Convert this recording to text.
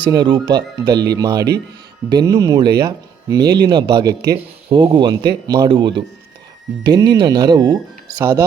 ರೂಪದಲ್ಲಿ ಮಾಡಿ ಬೆನ್ನುಮೂಳೆಯ ಮೇಲಿನ ಭಾಗಕ್ಕೆ ಹೋಗುವಂತೆ ಮಾಡುವುದು. ಬೆನ್ನಿನ ನರವು.